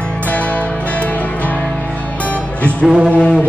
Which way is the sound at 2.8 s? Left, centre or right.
Centre.